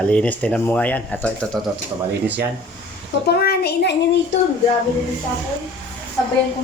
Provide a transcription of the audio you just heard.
Malinis, tinan mo nga yan. Ito, malinis yan. Papangana ina niya nito. Grabe na sa ako. Sabayan ko.